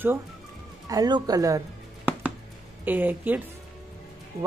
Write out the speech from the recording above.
Yellow color. AI Kids.